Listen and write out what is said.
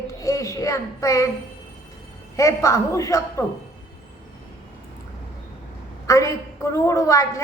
Asian paint हे पाहू शकतो. आणि क्रूड वाढल्या.